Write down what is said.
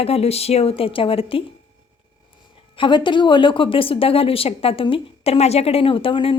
घालू शेव त्याच्यावरती. हवं तर ओलं खोबरंसुद्धा घालू शकता तुम्ही, तर माझ्याकडे नव्हतं म्हणून.